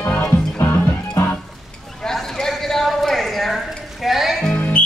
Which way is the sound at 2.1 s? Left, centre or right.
Centre.